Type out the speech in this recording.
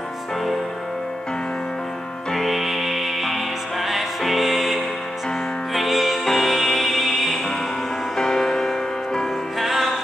Fear. Embrace my fears, relieved. How